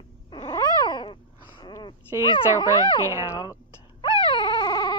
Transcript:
She's super cute.